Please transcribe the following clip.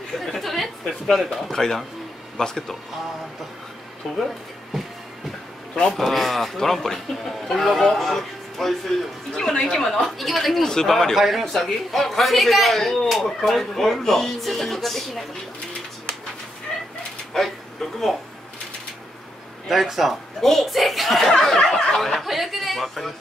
飛べ。エスカレーター。階段。バスケット。飛べ。トランポリン。トランポリン。飛び箱。生き物生き物。生き物生き物。スーパーマリオ。カエル。ウサギ。正解。カエルだ。ちょっとここできなかった。はい、6問。大工さん。お、正解。早くね。わかり。